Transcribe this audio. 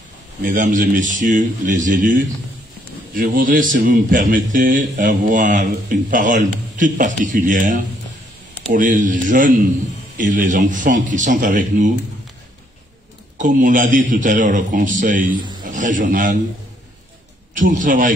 Mesdames et Messieurs les élus, je voudrais, si vous me permettez, avoir une parole toute particulière pour les jeunes et les enfants qui sont avec nous. Comme on l'a dit tout à l'heure au Conseil régional, tout le travail.